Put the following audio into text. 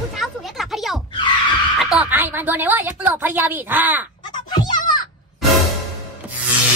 હું જાઉં છું, એકલા ફરી આવો. આ તો કાંઈ વાંધો નહીં હો, એકલો ફરી આવી. હા. આ તો ફરી આવો.